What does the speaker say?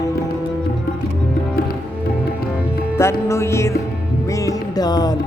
தன்னுயிர் மீண்டால்.